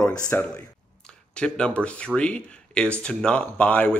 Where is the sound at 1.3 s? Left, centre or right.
Centre.